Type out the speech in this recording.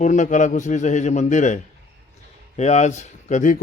पूर्ण कलाकुसरीचं हे जे मंदिर आहे, हे आज कधी.